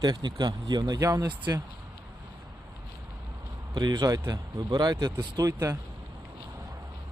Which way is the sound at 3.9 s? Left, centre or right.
Right.